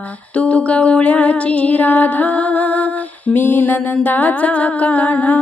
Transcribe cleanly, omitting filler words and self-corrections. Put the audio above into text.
तू गवळ्याची Radha, मी नंदाचा Kanha.